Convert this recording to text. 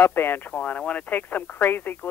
Up, Antoine. I want to take some crazy glue.